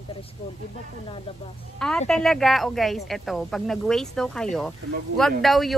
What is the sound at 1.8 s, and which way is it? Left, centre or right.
A woman's voice, centre.